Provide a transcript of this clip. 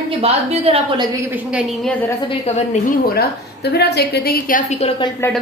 के बाद भी अगर आपको लग रहा है कि पेशेंट का एनीमिया जरा सा भी रिकवर नहीं हो रहा, तो फिर आप चेक करते हैं कि क्या faecal occult blood.